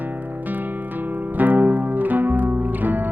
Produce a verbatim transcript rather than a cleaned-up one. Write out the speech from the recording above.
(no speech)